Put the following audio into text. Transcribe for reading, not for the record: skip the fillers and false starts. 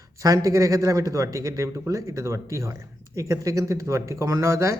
Sign টিকে রেখে দিলাম, ই টু the পাওয়ার টিকে ডেরিভেটিভ করলে ই টু the পাওয়ার টি হয়। এক্ষেত্রে কিন্তু ই two the power t common নেওয়া যায়।